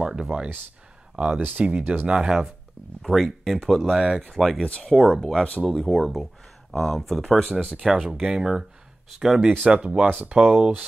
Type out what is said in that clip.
Device. This TV does not have great input lag. Like, it's horrible, absolutely horrible. For the person that's a casual gamer, it's going to be acceptable, I suppose.